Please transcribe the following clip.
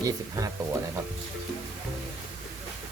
25 ตัวนะครับ